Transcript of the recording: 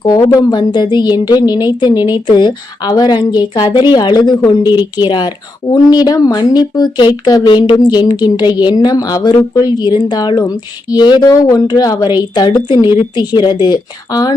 கோபம் வந்தது என்று நினைத்து நினைத்து அவர் அங்கே கதறி அழுது கொண்டிருக்கிறார். உன்னிடம் மன்னிப்பு கேட்க வேண்டும் என்கின்ற எண்ணம் அவருக்குள் இருந்தாலும் ஏதோ ஒன்று அவரை தடுத்து நிறுத்துகிறது.